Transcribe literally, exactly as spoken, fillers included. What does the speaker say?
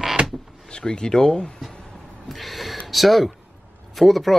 Squeaky door. So, for the price.